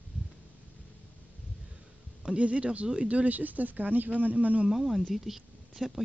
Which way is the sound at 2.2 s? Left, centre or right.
Right.